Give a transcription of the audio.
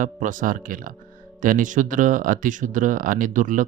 प्रसार केला. त्यांनी शूद्र, अतिशूद्र आणि दुर्लक्षित.